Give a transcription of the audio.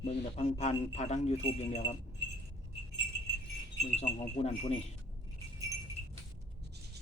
เบิ่งแต่พังพันผ่านทาง YouTube อย่างเดียวครับ เบิ่งช่องของผู้นั้นผู้นี้